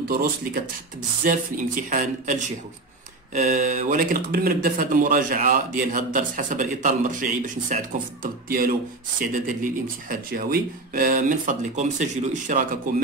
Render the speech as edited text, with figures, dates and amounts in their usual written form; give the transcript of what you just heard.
الدروس اللي كتحط بزاف في الامتحان الجهوي. ولكن قبل ما نبدا في هذه المراجعة ديال هذا الدرس حسب الإطار المرجعي باش نساعدكم في الضبط ديالو استعدادا للامتحان الجهوي، من فضلكم سجلوا اشتراككم.